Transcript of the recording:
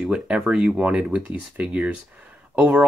Do whatever you wanted with these figures. Overall,